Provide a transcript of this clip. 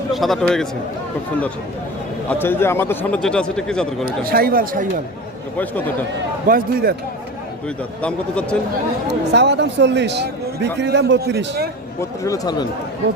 সাদাটা হয়ে গেছে, খুব সুন্দর। আচ্ছা, এই যে আমাদের সামনে যেটা আছে, এটা কি জাতের গরু এটা? সাইবাল, সাইবাল। বয়স কত এটা? বয়স 2 দাঁত। 2 দাঁত। দাম কত যাচ্ছেন? চাওয়া দাম 40, বিক্রি দাম 32। 32 হলে ছাড়বেন?